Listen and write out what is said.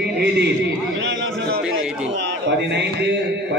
18. 15-18. 15.